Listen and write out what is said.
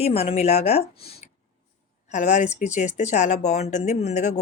మనం ఇలాగా హల్వా రెసిపీ చేస్తే చాలా బాగుంటుంది. ముందుగా.